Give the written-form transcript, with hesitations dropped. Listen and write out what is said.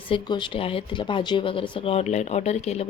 Basic गोष्टी आहेत. तिला भाजी वगैरे सगळं ऑनलाईन ऑर्डर केलं.